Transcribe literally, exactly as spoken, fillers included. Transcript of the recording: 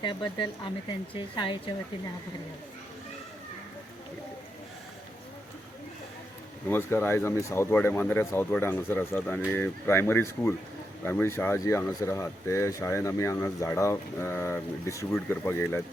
त्याबद्दल आम्ही त्यांचे शाळेच्या वतीने आभारी आहोत. नमस्कार. आयज आमी सावथ वाड्या, मांद्र्या सावथ वाड्या हांगासर आसात आनी primary school, primary शाळा जी हांगासर आहात, ते शाळेन आमी हांगा झाडां डिस्ट्रिब्यूट करपाक येयल्यात.